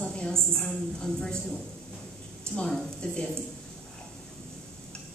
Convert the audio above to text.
Clubhouse is on first tomorrow, the 5th.